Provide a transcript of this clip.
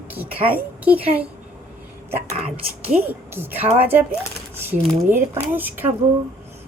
কি খাই কি খাই, তা আজকে কি খাওয়া যাবে? সিমুইয়ের পায়েস খাবো।